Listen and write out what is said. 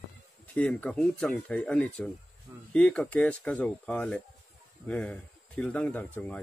Thiem ka hung chang thei a ni chun, hi ka case ka zo pha le, thil dang dang chu ngai.